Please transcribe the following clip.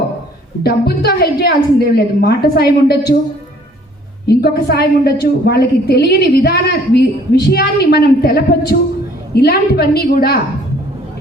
డబ్బులతో హెల్ప్ చేయాల్సిందేం లేదు, మాట సాయం ఉండొచ్చు, ఇంకొక సాయం ఉండొచ్చు, వాళ్ళకి తెలియని విషయాన్ని మనం తెలపచ్చు. ఇలాంటివన్నీ కూడా.